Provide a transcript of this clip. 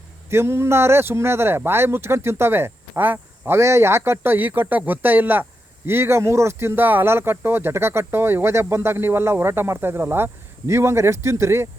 ತಿನ್ನಾರೆ ಸುಮ್ಮನೆ ಇದಾರೆ, ಬಾಯಿ ಮುಚ್ಕೊಂಡು ತಿಂತವೆ. ಅವೇ ಯಾ ಕಟ್ಟೋ ಈ ಕಟ್ಟೋ ಗೊತ್ತೇ ಇಲ್ಲ. ಈಗ 3 ವರ್ಷದಿಂದ ಹಲಾಲ್ ಕಟ್ಟೋ ಜಟಕ ಕಟ್ಟೋ ಯುಗಾದಿ ಹಬ್ಬ ಬಂದಾಗ ನೀವೆಲ್ಲ ಹೋರಾಟ ಮಾಡ್ತಾಯಿದ್ರಲ್ಲ, ನೀವು ಹಂಗಾರೆ ಎಷ್ಟು ತಿಂತೀರಿ?